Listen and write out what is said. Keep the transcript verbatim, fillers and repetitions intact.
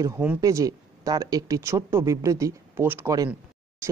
Home পেজে তার একটি ছোট্ট বিবৃতি পোস্ট করেন।